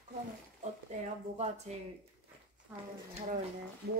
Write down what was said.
그럼 어때요? 뭐가 제일 잘 어울려요? 잘 어울려요?